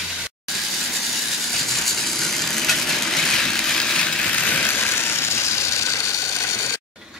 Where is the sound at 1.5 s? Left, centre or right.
Centre; by 6.5 s left.